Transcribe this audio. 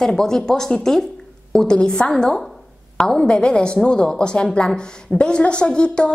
Body positive utilizando a un bebé desnudo. O sea, en plan, ¿veis los hoyitos?